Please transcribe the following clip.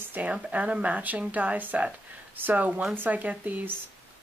Stamp and a matching die set. So once I get these